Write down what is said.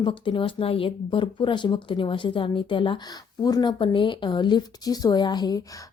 भक्तनिवास नाही आहेत, भरपूर असे भक्तनिवास आहेत आणि त्याला पूर्णपणे लिफ्टची सोय आहे.